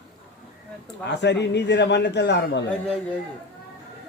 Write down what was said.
আচারি নিজেরা বানাতে তাহলে আর ভালো। এই যে, এই যে, এই যে।